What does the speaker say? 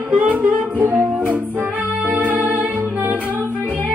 Time, now don't forget.